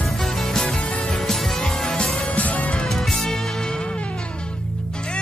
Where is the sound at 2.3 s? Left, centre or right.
Left.